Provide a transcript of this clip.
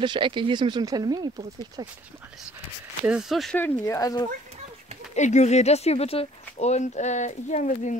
Ecke. Hier ist nämlich so eine kleine Mini-Brücke. Ich zeige euch das mal alles. Das ist so schön hier. Also ignoriert das hier bitte. Und hier haben wir den.